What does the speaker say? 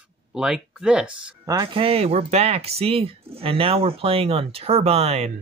Like this. Okay, we're back, see? And now we're playing on Turbine.